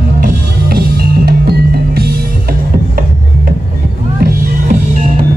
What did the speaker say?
(no speech)